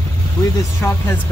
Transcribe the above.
I believe this truck has